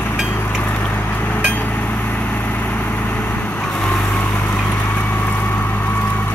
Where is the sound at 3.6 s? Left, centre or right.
Centre.